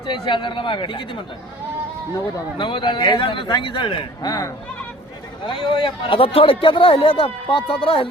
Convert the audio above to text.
85,000ला मागं. किती म्हणताय? 90,000. 90,000 सांगितलं. हा. आता थोडक्यात राहिले, आता पाचात राहिले.